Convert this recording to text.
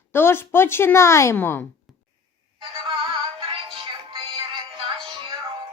Тож починаємо. Два, три, чотири, наші.